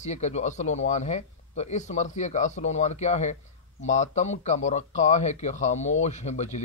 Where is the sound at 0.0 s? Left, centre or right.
Left.